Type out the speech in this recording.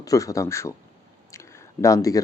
শতাংশ। ডান দিকের।